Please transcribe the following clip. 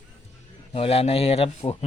Wala na hirap ko.